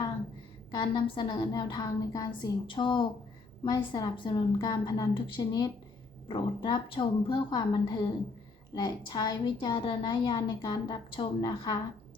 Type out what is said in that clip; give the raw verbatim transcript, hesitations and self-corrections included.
การนำเสนอแนวทางในการเสี่ยงโชค ไม่สนับสนุนการพนันทุกชนิด โปรดรับชมเพื่อความบันเทิง และใช้วิจารณญาณในการรับชมนะคะ